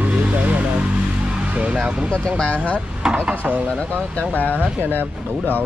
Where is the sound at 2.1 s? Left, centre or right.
Left.